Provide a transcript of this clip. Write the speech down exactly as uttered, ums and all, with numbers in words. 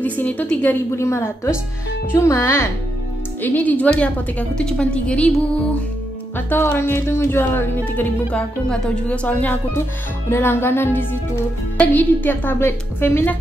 Di sini tuh tiga ribu lima ratus, cuman ini dijual di apotek aku tuh cuma tiga ribu. Atau orangnya itu ngejual ini tiga ribu ke aku, nggak tahu juga, soalnya aku tuh udah langganan di situ. Jadi di tiap tablet Feminax.